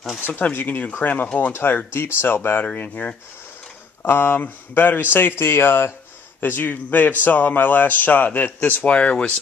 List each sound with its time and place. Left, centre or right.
0.4 s a man's voice: left
1.5 s speech: left
2.6 s a man's voice: left
4.0 s a man's voice: left
8.8 s speech: left